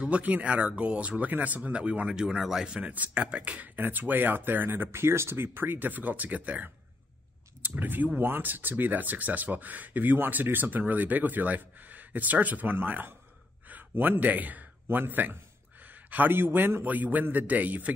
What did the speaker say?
We're looking at our goals. We're looking at something that we want to do in our life, and it's epic, and it's way out there, and it appears to be pretty difficult to get there. But if you want to be that successful, if you want to do something really big with your life, it starts with 1 mile. One day, one thing. How do you win? Well, you win the day. You figure